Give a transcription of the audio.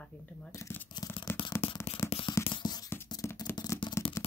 Talking too much.